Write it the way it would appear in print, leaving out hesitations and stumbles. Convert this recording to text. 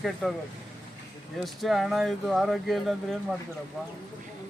ಕೆಟ್ಟೋಗೋದು. ಎಷ್ಟೇ ಹಣ ಇದು, ಆರೋಗ್ಯ ಇಲ್ಲ ಅಂದ್ರೆ ಏನು ಮಾಡ್ತೀರಪ್ಪ?